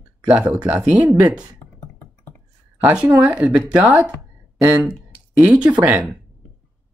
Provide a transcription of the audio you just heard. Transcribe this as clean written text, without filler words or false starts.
33 bit. هاي شنو البتات in each frame.